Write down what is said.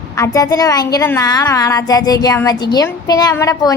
അച്ചാച്ചന് ഭയങ്കര നാണമാണ് അച്ചാച്ചയ്ക്കും അമ്മച്ചിക്കും. പിന്നെ നമ്മുടെ.